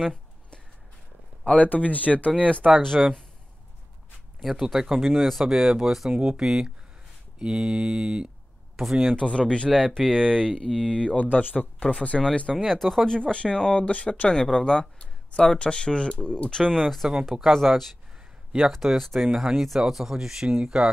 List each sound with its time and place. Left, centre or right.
0.0 s a sound: centre
1.4 s speech: left
2.6 s speech: centre
4.4 s speech: centre
8.7 s speech: centre
9.1 s speech: centre
11.3 s speech: left; by 12.5 s centre
12.5 s speech: centre
13.1 s speech: centre
14.3 s speech: centre
16.8 s speech: centre